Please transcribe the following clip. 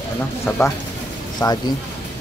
Ano, saba, saging.